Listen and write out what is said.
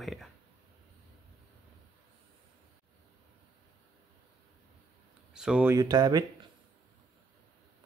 Here. So you tap it.